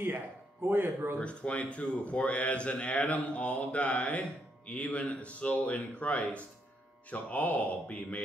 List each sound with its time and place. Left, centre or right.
0.7 s speech: right
1.1 s a man's voice: left